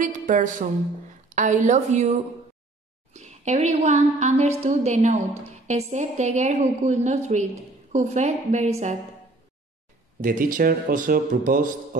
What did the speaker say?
Person. I love you. Everyone understood the note, except the girl who could not read, who felt very sad. The teacher also proposed.